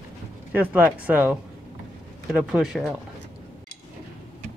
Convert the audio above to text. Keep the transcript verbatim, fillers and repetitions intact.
Just like so. It'll push out.